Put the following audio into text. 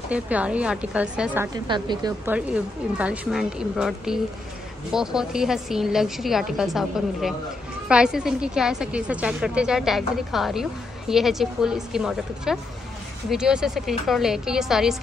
इतने प्यारे आर्टिकल्स हैं साटन फैब्रिक के ऊपर, एम्बेलिशमेंट, एम्ब्रॉयडरी, बहुत ही हसीन लग्जरी आर्टिकल्स आपको मिल रहे हैं। प्राइसेस इनकी क्या है स्क्रीन से चेक करते जाए, टैग भी दिखा रही हूँ। ये है जी फुल इसकी model picture, video से स्क्रीनशॉट लेके ये सारी।